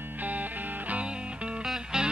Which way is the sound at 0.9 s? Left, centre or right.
Right.